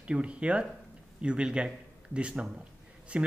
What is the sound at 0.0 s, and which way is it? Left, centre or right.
Speech, right.